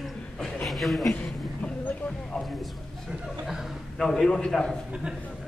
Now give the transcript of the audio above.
Okay, here we go. I'll do this one. No, you don't hit that one.